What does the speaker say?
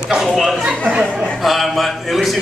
A couple of months. But at least he